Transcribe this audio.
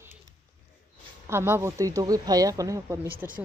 Ama bo twi tugui phaiya koni hoko Mister Singh.